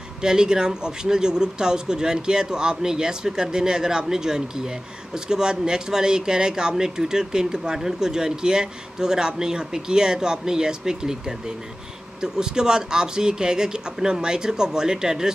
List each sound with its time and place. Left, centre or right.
0.2 s a man's voice: centre